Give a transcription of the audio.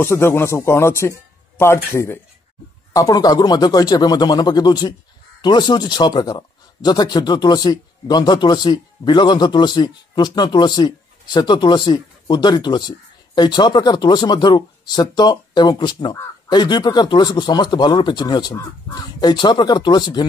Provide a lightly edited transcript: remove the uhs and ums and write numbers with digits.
ଔଷଧୀୟ ଗୁଣ ସବୁ କ'ଣ ଅଛି ପାର୍ଟ 3ରେ। ଆପଣଙ୍କୁ ଆଗରୁ ମଧ୍ୟ କହିଛି, ଏବେ ମଧ୍ୟ ମନେ ପକାଇ ଦେଉଛି। ତୁଳସୀ ହେଉଛି 6 ପ୍ରକାର, ଯଥା କ୍ଷୁଦ୍ର ତୁଳସୀ, ଗନ୍ଧ ତୁଳସୀ, ବିଲଗନ୍ଧ ତୁଳସୀ, କୃଷ୍ଣ ତୁଳସୀ, ଶ୍ଵେତ ତୁଳସୀ, ଉଦରୀ ତୁଳସୀ। ଏହି 6 ପ୍ରକାର ତୁଳସୀ ମଧ୍ୟରୁ ଶ୍ଵେତ ଏବଂ କୃଷ୍ଣ ଏହି 2 ପ୍ରକାର ତୁଳସୀକୁ ସମସ୍ତେ ଭଲ ରୂପେ ଚିହ୍ନି ଅଛନ୍ତି। ଏହି 6 ପ୍ରକାର ତୁଳସୀ ଭିନ୍ନ।